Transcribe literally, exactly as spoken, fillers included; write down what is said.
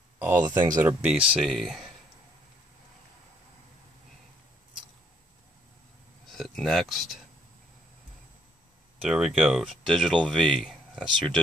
All the things that are B C. Hit next. There we go. Digital V. That's your digital.